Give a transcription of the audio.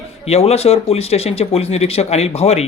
येवला शहर पोलीस स्टेशनचे पोलीस निरीक्षक अनिल भवारी.